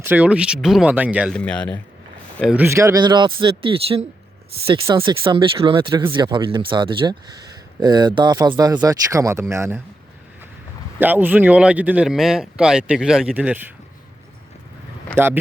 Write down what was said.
Yolu hiç durmadan geldim yani. Rüzgar beni rahatsız ettiği için 80-85 kilometre hız yapabildim sadece. Daha fazla hıza çıkamadım yani. Ya uzun yola gidilir mi? Gayet de güzel gidilir. Ya.